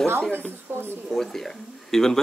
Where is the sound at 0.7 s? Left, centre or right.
Right.